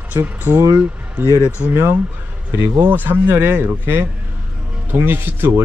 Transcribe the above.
즉 둘, 2열에 2명, 그리고 3열에 이렇게 독립 시트.